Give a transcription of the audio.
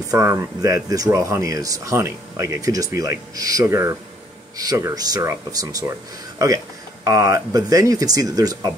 Confirm that this royal honey is honey. Like it could just be like sugar syrup of some sort. Okay, but then you can see that there's a